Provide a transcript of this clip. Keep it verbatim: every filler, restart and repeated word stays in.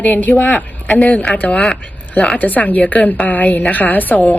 เด็นที่ว่าอันหนึงอาจจะว่าเราอาจจะสั่งเยอะเกินไปนะคะสอง